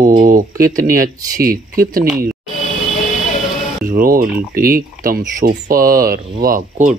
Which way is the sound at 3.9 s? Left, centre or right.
Right.